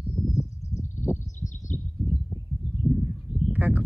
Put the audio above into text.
Как